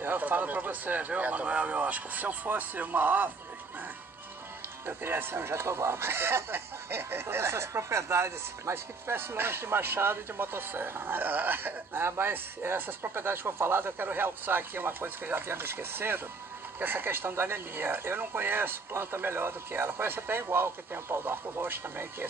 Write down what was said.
Eu falo para você, viu, Manuel e Oscar, se eu fosse uma árvore, né, eu queria ser um jatobá. Todas essas propriedades, mas que tivesse longe de machado e de motosserra, né? Mas essas propriedades que eu falado, eu quero realçar aqui uma coisa que eu já havia me esquecido, que é essa questão da anemia. Eu não conheço planta melhor do que ela. Conheço até igual, que tem o pau d'arco roxo também, que é